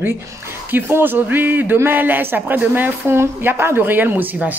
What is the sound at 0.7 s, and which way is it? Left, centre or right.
A man's voice, right.